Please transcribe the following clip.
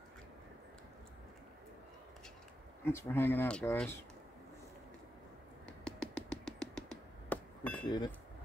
Thanks for hanging out, guys. Appreciate it.